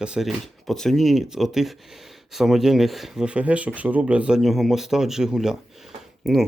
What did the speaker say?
Косарей. По ціні отих самодільних ВФГшок, що роблять з заднього моста від Жигуля. Ну,